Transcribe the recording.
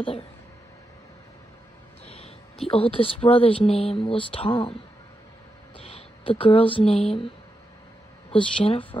The oldest brother's name was Tom. The girl's name was Jennifer.